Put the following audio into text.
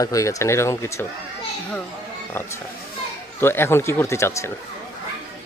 হয়ে গেছেন এরকম কিছু? হ্যাঁ। আচ্ছা, তো এখন কি করতে চাচ্ছেন?